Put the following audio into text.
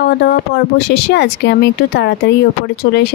খাওয়া দাওয়া পর্ব শেষে আজকে আমি একটু তাড়াতাড়ি ওপরে চলে এসেছি।